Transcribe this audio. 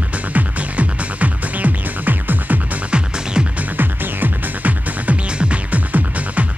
(no speech)